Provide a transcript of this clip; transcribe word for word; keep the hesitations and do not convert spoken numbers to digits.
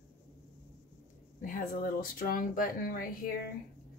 It has a little strong button right here.